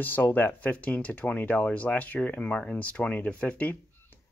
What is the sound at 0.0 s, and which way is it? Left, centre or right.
Speech, left.